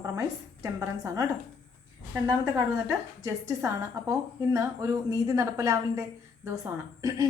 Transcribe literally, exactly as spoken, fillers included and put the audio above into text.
Compromise, temperance ആണ് കേട്ടോ. രണ്ടാമത്തെ കാർഡ് വന്നിട്ട് ജസ്റ്റിസ് ആണ്. അപ്പോൾ ഇന്ന് ഒരു നീതി നടപ്പിലാവിന്റെ ദിവസമാണ്.